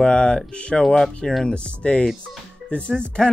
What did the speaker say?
show up here in the States. This is kind